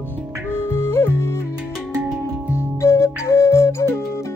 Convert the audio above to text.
(no speech)